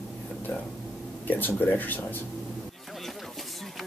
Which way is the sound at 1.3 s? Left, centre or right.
Left.